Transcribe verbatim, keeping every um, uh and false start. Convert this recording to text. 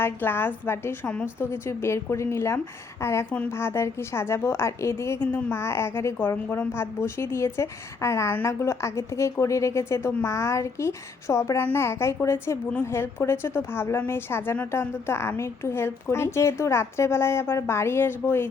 Glass বাটি সমস্ত কিছু বের করে নিলাম। আর এখন ভাত আর কি সাজাবো। আর এদিকে কিন্তু মা এক হাঁড়ি গরম গরম ভাত বসিয়ে দিয়েছে, আর রান্নাগুলো আগে থেকেই করে রেখেছে। তো মা আর কি সব রান্না একাই করেছে, বুনু হেল্প করেছে। তো ভাবলাম এই সাজানোটা অন্তত আমি একটু হেল্প করি, যেহেতু রাত্রেবেলায় আবার বাড়ি আসবো এই।